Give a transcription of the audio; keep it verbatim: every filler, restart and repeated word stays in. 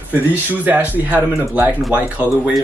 For these shoes, they actually had them in a black and white colorway.